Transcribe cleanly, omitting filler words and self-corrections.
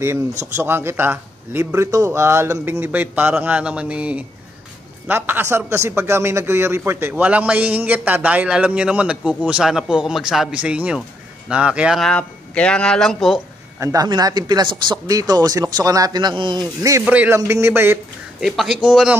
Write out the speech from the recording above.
Din suksukan kita. Libre to, lambing ni Bait, para nga naman ni napakasarap kasi pag may nagre-report eh. Walang maiinggit ha, dahil alam niyo naman nagkukusa na po ako magsabi sa inyo. Na kaya nga lang po, ang dami natin pinasuksok dito o sinuksokan natin ng libre lambing ni Bait. Eh pakikuha na.